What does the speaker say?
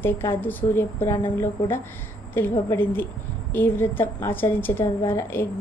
అంతేకాదు, సూర్య పురాణంలో కూడా తెలుపబడింది. ఈ వ్రతం ఆచరించడం ద్వారా.